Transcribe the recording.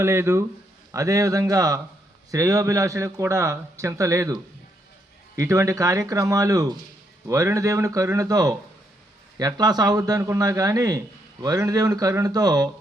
లేదు. అదేవిధంగా శ్రేయోభిలాషులకు కూడా చింత లేదు. ఇటువంటి కార్యక్రమాలు వరుణదేవుని కరుణతో ఎట్లా సాగుద్ది అనుకున్నా కానీ వరుణదేవుని కరుణతో.